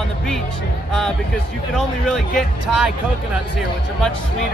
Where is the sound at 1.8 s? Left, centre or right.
Centre.